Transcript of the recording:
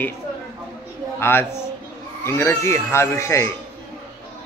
आज इंग्रजी हा विषय.